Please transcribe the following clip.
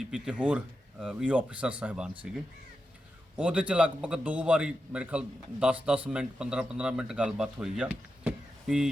تے ہور وی آفیسر صاحبان سیگے۔ اوہدے چ لگ بھگ دو واری میرے خیال 10-10 منٹ، 15-15 منٹ گل بات ہوئی آ وی۔